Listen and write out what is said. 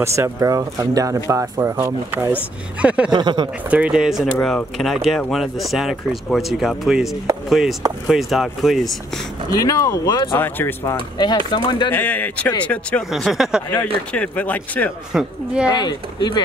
What's up, bro? I'm down to buy for a homie price. 3 days in a row. Can I get one of the Santa Cruz boards you got, please? Please, please, dog, please. You know what? I'll let you respond. Hey, has someone done Hey, chill, chill, chill. I know you're a kid, but like, chill. Yeah. Hey, even.